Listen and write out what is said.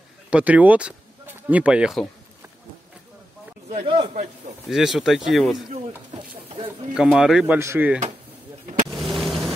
Патриот не поехал. Здесь вот такие вот комары большие.